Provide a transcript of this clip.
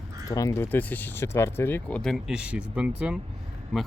Туран 2004 рік, 1,6 бензин.